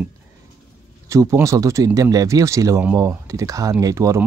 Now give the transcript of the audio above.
Chu pawngsualtu chu indem leh viau si lo ang maw tih te khan ngaihtuah rum.